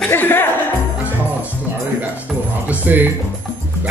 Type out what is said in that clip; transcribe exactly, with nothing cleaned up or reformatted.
That's hard still. I rate that still. I'll just say.